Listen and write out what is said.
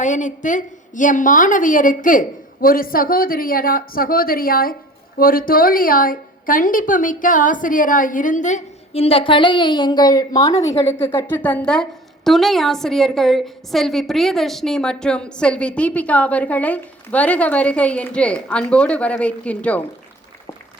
பயணித்து எம் மாணவியருக்கு ஒரு சகோதரியாய், ஒரு தோழியாய், கண்டிப்பு மிக்க ஆசிரியராய் இருந்து இந்த கலையை எங்கள் மாணவிகளுக்கு கற்றுத்தந்த துணை ஆசிரியர்கள் செல்வி பிரியதர்ஷினி மற்றும் செல்வி தீபிகா அவர்களை வருக வருக என்று அன்போடு வரவேற்கின்றோம்.